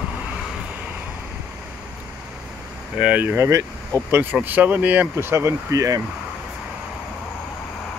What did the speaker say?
There you have it. Opens from 7 a.m. to 7 p.m.